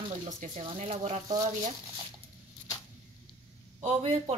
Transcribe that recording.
Y los que se van a elaborar todavía. Obvio, por